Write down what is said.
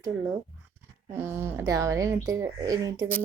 രാവിലെ എണീറ്റത്.